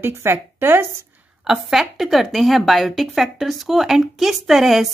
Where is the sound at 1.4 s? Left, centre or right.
Centre.